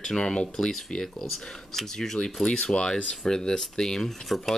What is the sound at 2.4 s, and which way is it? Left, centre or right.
Speech, left.